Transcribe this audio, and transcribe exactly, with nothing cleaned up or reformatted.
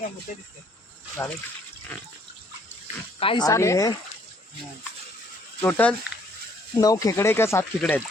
काय? आणि हे टोटल नऊ खेकडे का सात खेकडे आहेत.